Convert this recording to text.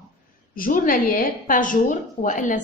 Journalière par jour والا.